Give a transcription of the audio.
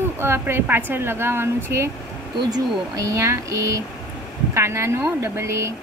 આપણે પાછળ લગાવવાનું છે? તો જુઓ, અહીંયા એ કાનાનો ડબલ એ.